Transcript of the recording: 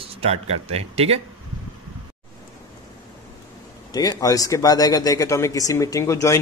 Start करते हैं, ठीक है। ठीक है, और इसके बाद अगर देखें तो हमें किसी मीटिंग को ज्वाइन।